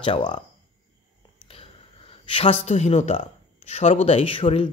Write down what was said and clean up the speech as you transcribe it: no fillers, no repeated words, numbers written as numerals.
চাওয়া। স্বাস্থ্যহীনতা, সর্বদাই শরীর।